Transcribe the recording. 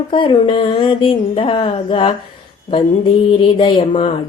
ಕರುಣದಿಂದಾಗ ಬಂದೀರಿ ದಯಮಾಡಿ.